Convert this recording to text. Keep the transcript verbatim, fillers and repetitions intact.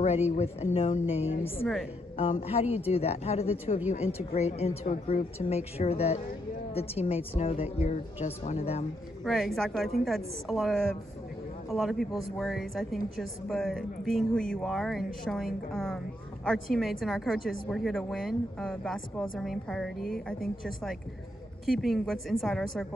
Already with known names. Right. Um, how do you do that? How do the two of you integrate into a group to make sure that the teammates know that you're just one of them? Right, exactly. I think that's a lot of a lot of people's worries. I think just but being who you are and showing um, our teammates and our coaches we're here to win. Uh, basketball is our main priority. I think just like keeping what's inside our circle.